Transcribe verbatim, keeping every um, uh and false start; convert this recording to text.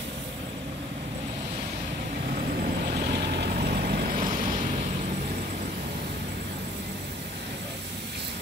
(no speech)